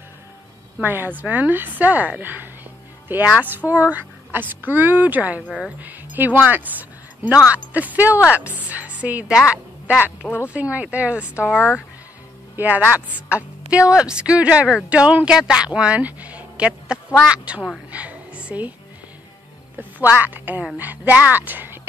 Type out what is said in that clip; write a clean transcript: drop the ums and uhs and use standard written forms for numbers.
My husband said if he asked for a screwdriver, he wants not the Phillips. See that little thing right there, the star? Yeah, that's a Phillips screwdriver. Don't get that one. Get the flat one. See? The flat end. That